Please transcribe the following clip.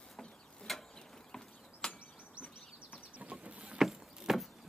(no speech)